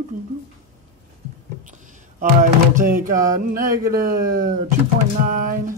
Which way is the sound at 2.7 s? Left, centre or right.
Right.